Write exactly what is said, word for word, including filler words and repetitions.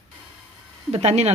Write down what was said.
இப்போ தண்ணி நல்லா.